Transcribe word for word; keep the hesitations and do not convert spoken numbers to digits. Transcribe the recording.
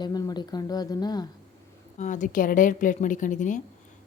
ಮೇಲೆ ಮಡಿಕೊಂಡು ಅದನ್ನು ಅದಕ್ಕೆ ಎರಡೆರಡು ಪ್ಲೇಟ್ ಮಡಿಕೊಂಡಿದ್ದೀನಿ.